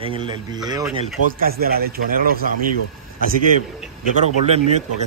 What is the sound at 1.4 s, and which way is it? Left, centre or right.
Speech, right.